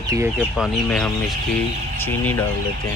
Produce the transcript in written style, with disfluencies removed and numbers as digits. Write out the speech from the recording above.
होती है कि पानी में हम इसकी चीनी डाल देते हैं।